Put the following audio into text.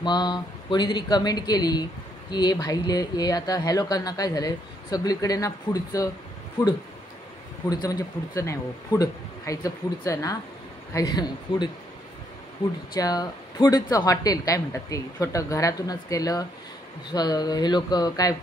मग कोणीतरी कमेंट केली की हे भाईले हे आता ह्या लोकांना काय झालं आहे, सगळीकडे ना फूडचं फूड, फूडचं म्हणजे फूडचं नाही हो, फूड खायचं, फूडचं ना खाय फूडचं हॉटेल काय म्हणतात ते, छोटं घरातूनच केलं. हे लोक काय.